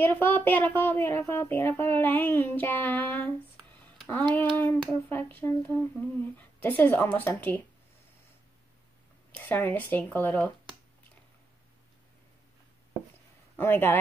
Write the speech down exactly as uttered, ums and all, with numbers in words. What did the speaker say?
Beautiful, beautiful, beautiful, beautiful angels. I am perfection. This is almost empty. It's starting to stink a little. Oh my god.